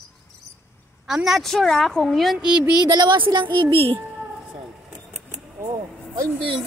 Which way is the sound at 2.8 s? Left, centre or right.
Right.